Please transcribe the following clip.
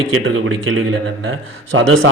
கேட்டிருக்கக்கூடிய கேள்விகள் என்னென்ன, ஸோ அதை.